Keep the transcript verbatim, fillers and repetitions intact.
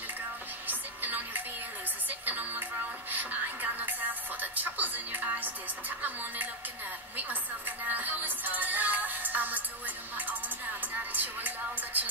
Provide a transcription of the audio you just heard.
Girl, you're sitting on your feelings and sitting on my throne. I ain't got no time for the troubles in your eyes. This time I'm only looking at me, myself, and I. I'm going solo. I'ma do it on my own now. Now that you're alone, got your.